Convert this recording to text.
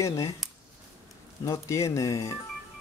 No tiene.